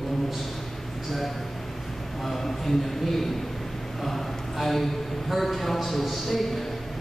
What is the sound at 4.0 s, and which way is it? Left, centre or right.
A man's voice, centre.